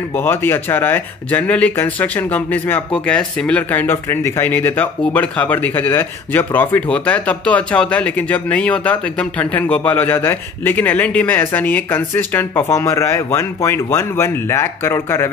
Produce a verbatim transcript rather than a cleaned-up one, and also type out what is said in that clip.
बहुत ही अच्छा रहा है। Generally construction companies में आपको क्या है, similar kind of trend दिखाई नहीं देता, ऊबड़ खाबड़ दिखाई देता है। जब प्रॉफिट होता है तब तो अच्छा होता है, लेकिन जब नहीं होता तो एकदम ठन ठन गोपाल हो जाता है। लेकिन L and T में ऐसा नहीं है, कंसिस्टेंट परफॉर्मर रहा है। One point one one lakh crore का।